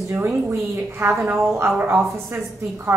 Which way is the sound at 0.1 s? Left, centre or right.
Right.